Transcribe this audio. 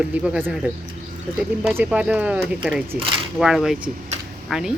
बघा झाडं, तर ते लिंबाचे पालं हे करायचे, वाळवायचे आणि.